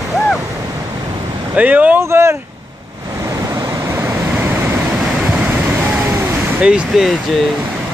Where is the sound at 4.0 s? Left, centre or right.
Right.